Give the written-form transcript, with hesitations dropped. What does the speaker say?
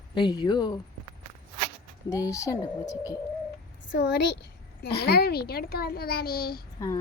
അയ്യോ, ദേഷ്യമുണ്ട് പൂച്ചയ്ക്ക്. സോറി, ഞങ്ങളത് വീഡിയോ എടുക്കാൻ വന്നതാണേ. ആ.